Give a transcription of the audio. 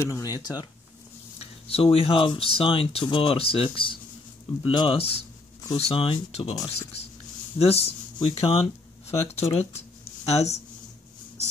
Denominator. So we have sine to power 6 plus cosine to power 6. This we can factor it as.